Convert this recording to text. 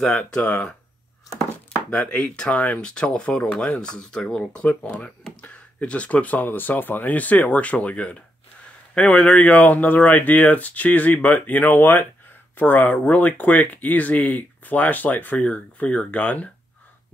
That 8 times telephoto lens is like a little clip on it. It just clips onto the cell phone, and you see it works really good. Anyway, there you go. Another idea. It's cheesy, but you know what? For a really quick, easy flashlight for your gun,